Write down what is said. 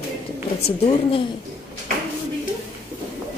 Тут процедурная.